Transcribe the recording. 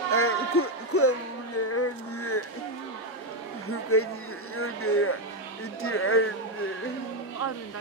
これもね、他に読んで一応あるんで。あるんだ。